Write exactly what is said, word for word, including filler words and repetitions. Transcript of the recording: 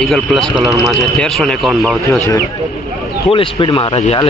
Eagle plus કલરમાં છે, તેરસો ને એકાવન ભાવ થયો છે. ફૂલ સ્પીડમાં હરાજી હાલે.